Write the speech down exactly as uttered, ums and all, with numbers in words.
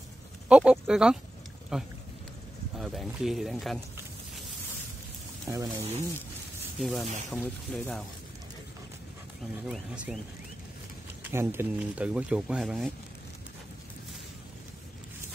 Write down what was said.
Út út đây con. Rồi. Rồi bạn kia thì đang canh. Hai bên này dính, như bên là không có chỗ để đào. Rồi các bạn hãy xem hành trình tự bắt chuột của hai bạn ấy.